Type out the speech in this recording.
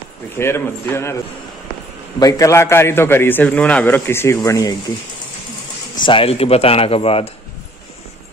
बिखेर मत दियो ना भाई, कलाकारी तो करी से नू ना बेरो किसी को बनी है साहिल के बताना के बाद।